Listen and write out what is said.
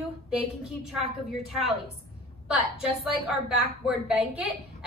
They can keep track of your tallies. But just like our backboard bank it,